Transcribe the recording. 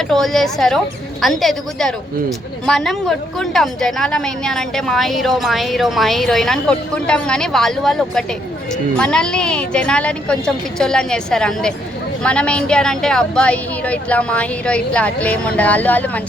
Troll చేస్తారో అంత ఎదుగుతారు. మనం కొట్టుకుంటాం, జనాలం ఏంది అని అంటే మా హీరో, మా హీరో, మా హీరోయిన్ అని కొట్టుకుంటాం. కానీ వాళ్ళు వాళ్ళు ఒక్కటే. మనల్ని జనాలని కొంచెం పిచ్చోళ్ళని చేస్తారు అంతే. మనం ఏంటి అని అంటే అబ్బా ఈ హీరో ఇట్లా, మా హీరో ఇట్లా, అట్లా ఏమి ఉండదు. వాళ్ళు వాళ్ళు మంచి.